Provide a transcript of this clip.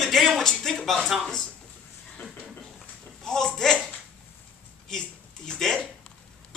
A damn what you think about Thomas. Paul's dead. He's dead?